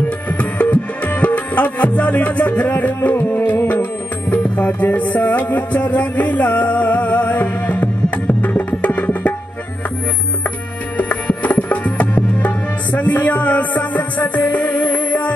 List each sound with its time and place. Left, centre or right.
0.3 s music: left
4.3 s music: left
11.0 s music: left